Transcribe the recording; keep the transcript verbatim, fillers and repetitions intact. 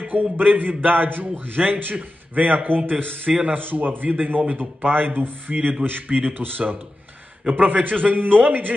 Com brevidade urgente, venha acontecer na sua vida em nome do Pai, do Filho e do Espírito Santo. Eu profetizo em nome de